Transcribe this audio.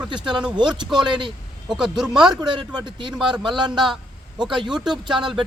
ప్రతిష్టలను ఓర్చుకోలేని ఒక దుర్మార్గుడైనటువంటి తీన్మార్ మల్లన్న ఒక YouTube channel.